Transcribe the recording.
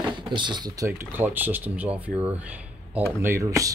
This is to take the clutch systems off your alternators.